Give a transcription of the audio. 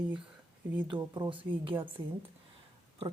Відео про свій гіацинт. Про